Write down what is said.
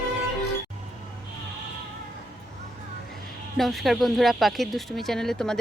নমস্কার বন্ধুরা, পাখির দুষ্টুমি চ্যানেলে তোমাদের।